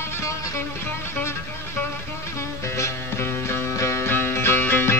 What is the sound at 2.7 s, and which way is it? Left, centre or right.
Music, left.